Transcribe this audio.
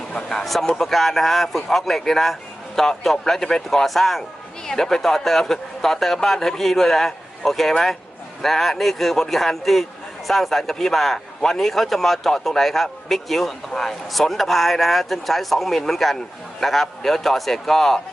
สมุทรปราการนะฮะฝึกออกเหล็กเนี่ยนะเจาะจบแล้วจะไปก่อสร้าง เดี๋ยวไปต่อเติมบ้านให้พี่ด้วยนะ โอเคไหมนะฮะนี่คือผลงานที่สร้างสรรค์กับพี่มา วันนี้เขาจะมาเจาะตรงไหนครับบิ๊กจิ๋ว สนตะพายนะฮะซึ่งใช้ 2 มิลเหมือนกันนะครับ เดี๋ยวเจาะเสร็จก็